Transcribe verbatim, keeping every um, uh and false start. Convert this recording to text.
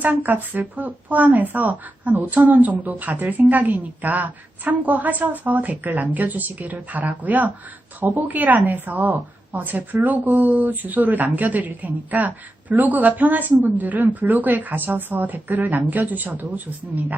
포장값을 포함해서 한 오천 원 정도 받을 생각이니까 참고하셔서 댓글 남겨주시기를 바라고요. 더보기란에서 제 블로그 주소를 남겨드릴 테니까 블로그가 편하신 분들은 블로그에 가셔서 댓글을 남겨주셔도 좋습니다.